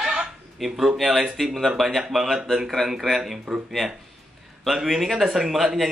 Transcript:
Improve-nya Lesti bener banyak banget dan keren-keren improve-nya. Lagu ini kan udah sering banget dinyanyiin.